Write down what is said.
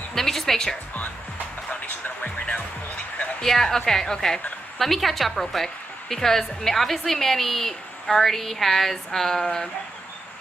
Let me just make sure. On a foundation that I'm wearing right now. Holy crap. Yeah, okay. Let me catch up real quick because obviously Manny already has.